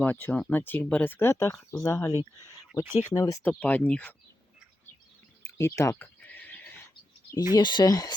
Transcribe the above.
Бачила на цих бересклетах взагалі, оцих не листопадних. І так, є ще.